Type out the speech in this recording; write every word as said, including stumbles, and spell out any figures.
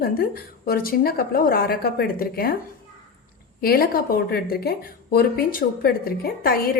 வந்து ஒரு சின்ன கப்பில் ஒரு அரை கப் எடுத்திருக்கேன். ஏலக்காய் பவுட்ரு எடுத்திருக்கேன். ஒரு பிஞ்ச் உப்பு எடுத்திருக்கேன். தயிர்.